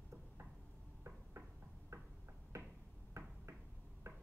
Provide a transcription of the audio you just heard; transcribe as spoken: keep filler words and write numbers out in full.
(no speech)